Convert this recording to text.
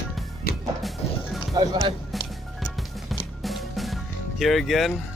Bye bye. Here again.